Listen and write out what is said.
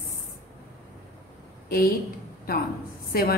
8 tons. 7.